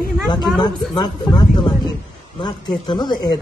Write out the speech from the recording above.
Laakiin naagta, laakiin naag teetanada eed.